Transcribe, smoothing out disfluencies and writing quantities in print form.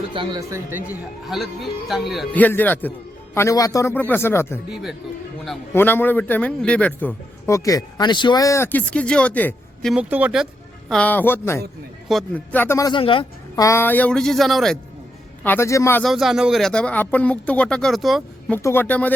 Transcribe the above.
चांगलं असतं, त्यांची हालत बी चांगली राहते. हेल्दी राहतात आणि वातावरण पण प्रसन्न राहतं. डी भेटतो उन्हामुळे. उन्हामुळे व्हिटॅमिन डी भेटतो. ओके. आणि शिवाय किचकिच जी होते ती मुक्त गोट्यात होत नाही. होत नाही. होत नाही. तर आता मला सांगा, एवढी जी जनावर आहेत, आता जे माझाव जाणं वगैरे, आता आपण मुक्त गोटा करतो, मुक्त गोट्यामध्ये.